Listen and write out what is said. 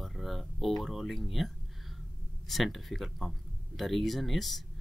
Overhauling a centrifugal pump. The reason is